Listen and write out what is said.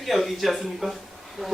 여기 있지 않습니까?